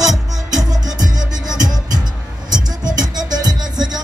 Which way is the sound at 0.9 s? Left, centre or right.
Right.